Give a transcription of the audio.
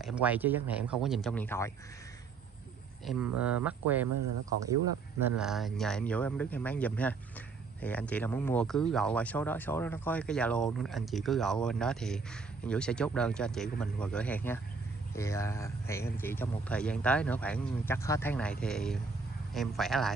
Em quay chứ giấc này em không có nhìn trong điện thoại. Em mắt của em nó còn yếu lắm nên là nhờ em Vũ em đứng em bán giùm ha. Thì anh chị nào muốn mua cứ gọi qua số đó, số đó nó có cái Zalo, anh chị cứ gọi qua bên đó thì em Vũ sẽ chốt đơn cho anh chị của mình vào cửa hàng ha. Thì hẹn anh chị trong một thời gian tới nữa, khoảng chắc hết tháng này thì em khỏe lại.